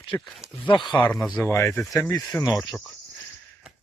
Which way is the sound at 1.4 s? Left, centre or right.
Left.